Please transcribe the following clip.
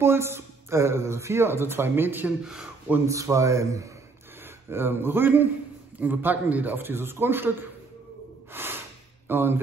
Bulls, also vier, also zwei Mädchen und zwei Rüden. Und wir packen die da auf dieses Grundstück. Und